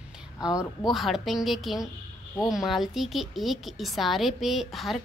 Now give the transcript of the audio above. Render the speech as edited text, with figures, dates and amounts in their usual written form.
और वो हड़पेंगे क्यों? वो मालती के एक इशारे पे हर।